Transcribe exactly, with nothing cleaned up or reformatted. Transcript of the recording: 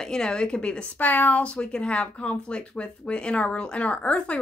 You know, it could be the spouse. We could have conflict with, with in our in our earthly